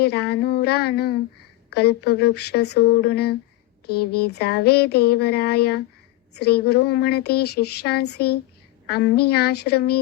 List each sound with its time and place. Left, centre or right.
0.0 s speech: left